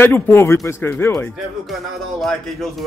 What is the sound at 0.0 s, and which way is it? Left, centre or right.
Speech, left.